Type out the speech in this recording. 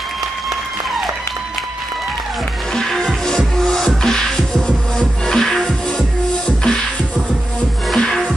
(no speech)